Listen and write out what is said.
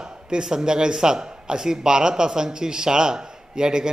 ते संध्याकाळी 7 अशी 12 तासांची शाळा या ठिकाणी.